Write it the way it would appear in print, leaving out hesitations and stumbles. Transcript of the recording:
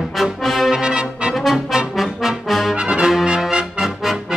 (no speech)